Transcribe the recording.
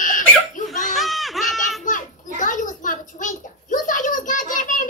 You wrong. Not that smart. You thought you was smart, but you ain't though. You thought you was goddamn.